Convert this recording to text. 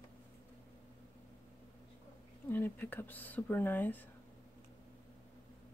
And it picks up super nice.